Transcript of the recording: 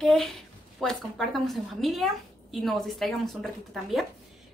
Que pues compartamos en familia y nos distraigamos un ratito también.